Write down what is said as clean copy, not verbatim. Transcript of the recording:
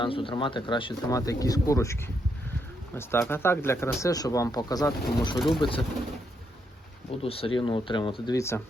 Тримати, краще тримати якісь курочки. Ось так. А так для краси, щоб вам показати, кому що любиться, буду все рівно утримувати. Дивіться.